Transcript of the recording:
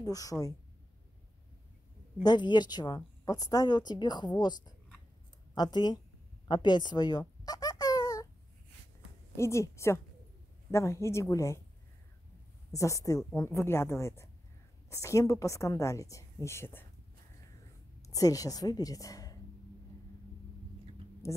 Душой. Доверчиво. Подставил тебе хвост. А ты опять свое. Иди, все. Давай, иди гуляй. Застыл, он выглядывает. С кем бы поскандалить, ищет. Цель сейчас выберет.